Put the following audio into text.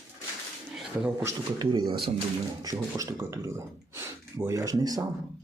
Сказав, поштукатурили, а сам думаю, чого поштукатурили? Бо я ж не сам.